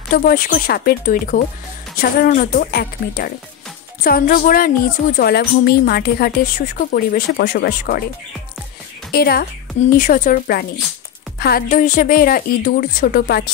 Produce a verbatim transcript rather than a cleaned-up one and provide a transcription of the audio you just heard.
প্রাপ্তবয়স্ক সাপের দৈর্ঘ্য সাধারণত এক মিটার। চন্দ্রবোড়া নিচু জলাভূমি, মাঠে ঘাটে শুষ্ক পরিবেশে বসবাস করে। এরা নিশাচর প্রাণী। খাদ্য হিসেবে এরা ইঁদুর, ছোট পাখি।